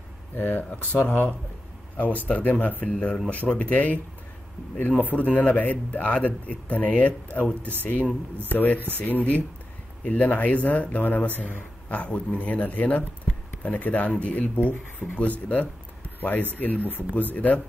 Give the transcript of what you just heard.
اكسرها أو استخدمها في المشروع بتاعي. المفروض ان أنا بعد عدد التنايات أو التسعين، الزوايا التسعين دي اللي أنا عايزها. لو أنا مثلا احود من هنا لهنا، فأنا كده عندي elbow في الجزء ده وعايز elbow في الجزء ده.